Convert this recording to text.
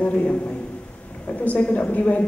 Yang baik. Lepas tu saya kena pergi.